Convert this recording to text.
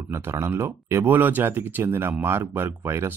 తరుణంలో ఎబోలా జాతికి చెందిన మార్బర్గ్ వైరస్.